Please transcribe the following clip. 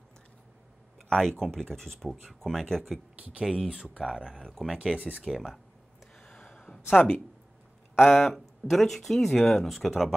Aí complica, Spook. Como é que é isso, cara? Como é que é esse esquema? Sabe, durante 15 anos que eu trabalho